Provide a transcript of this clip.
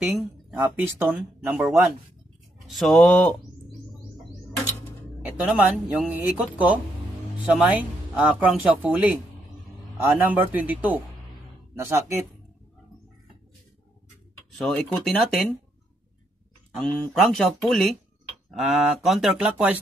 Piston number 1. So ito naman yung iikot ko sa may crankshaft pulley number 22 na socket. So ikutin natin ang crankshaft pulley counterclockwise.